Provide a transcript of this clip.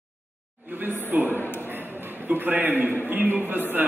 E o vencedor do Prémio Inovação.